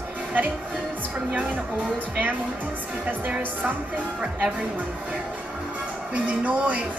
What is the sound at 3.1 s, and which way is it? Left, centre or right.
Speech, right.